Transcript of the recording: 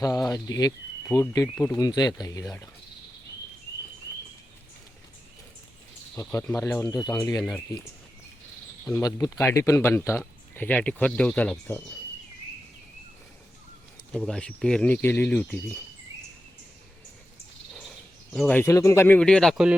1 फूट 1.5 फूट उंच येता ही झाडं. खत मारल्यानंतर चांगली येणार ती, पण मजबूत काडी पण बनता, त्याच्यासाठी खत देवचा लागतं. हे बघा, अशी पेरणी केलेली होती ती. हे बघा, हयसरलो तुमका मी व्हिडिओ दाखवले.